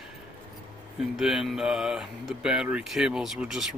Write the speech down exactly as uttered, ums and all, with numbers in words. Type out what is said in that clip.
And then uh, the battery cables were just